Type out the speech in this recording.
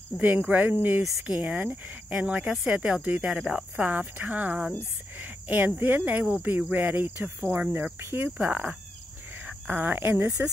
Then grow new skin. And like I said, they'll do that about 5 times. And then they will be ready to form their pupa. And this is